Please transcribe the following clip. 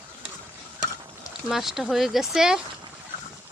মাছটা হয়ে গেছে।